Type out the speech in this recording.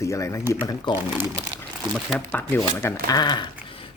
สีอะไรนะ หยิบมาทั้งกองหยิบมาแค่ปลั๊กเดียวก่อนแล้วกัน